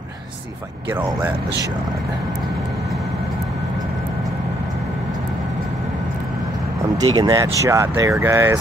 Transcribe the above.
See if I can get all that in the shot. I'm digging that shot there, guys.